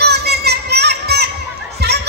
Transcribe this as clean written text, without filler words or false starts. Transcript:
से सरकार तक सड़कों।